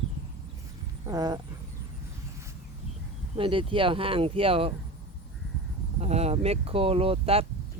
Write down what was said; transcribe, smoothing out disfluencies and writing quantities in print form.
ไม่ได้เที่ยวห้างเที่ยว แมคโครโลตัส